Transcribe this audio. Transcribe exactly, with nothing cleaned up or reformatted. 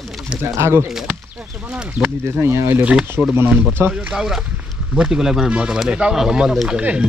आगो बलिँदैछ यहाँ अहिले, रोड सोड बनाउनु पर्छ। बत्तीको लागि बनाउनु भयो तपाईँले?